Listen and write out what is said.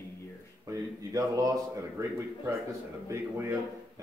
Years. Well, you got a loss and a great week of practice and a big win.